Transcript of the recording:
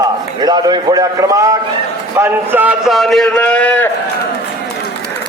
विरा डोईफोडे आक्रमक, पंचाचा निर्णय.